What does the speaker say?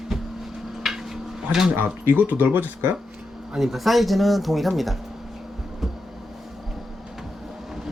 화장실, 아, 이것도 넓어졌을까요? 아닙니다. 사이즈는 동일합니다.